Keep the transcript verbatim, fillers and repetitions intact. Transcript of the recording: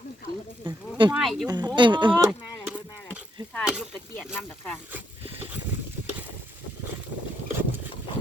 ไม่ยุบโอ้ยแม่เลยเฮ้ยแม่เลยค่ะยุบตะเกียดน้ำดอกค่ะ